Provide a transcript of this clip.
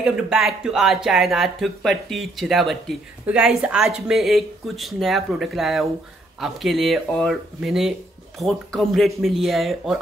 Welcome to back to our channel Thukpatti Chirabatti. तो guys आज मैं एक कुछ नया प्रोडक्ट लाया हूँ आपके लिए और मैंने बहुत कम रेट में लिया है और।